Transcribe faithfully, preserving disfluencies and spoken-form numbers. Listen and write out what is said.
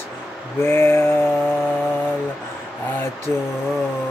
Well, I do.